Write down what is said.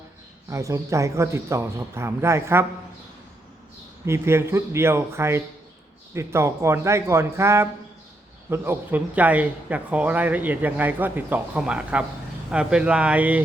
สนใจก็ติดต่อสอบถามได้ครับ มีเพียงชุดเดียวใคร ติดต่อก่อนได้ก่อนครับ สนอกสนใจจะขอรายละเอียดยังไงก็ติดต่อเข้ามาครับเป็นลาย